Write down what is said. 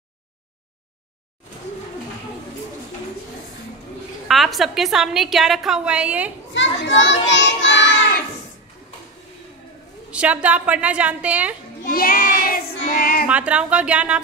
आप सबके सामने क्या रखा हुआ है? ये शब्द आप पढ़ना जानते हैं? Yes, ma'am. मात्राओं का ज्ञान आप।